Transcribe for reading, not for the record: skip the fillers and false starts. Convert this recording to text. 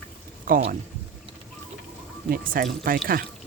ก่อน นี่ใส่ลงไปค่ะ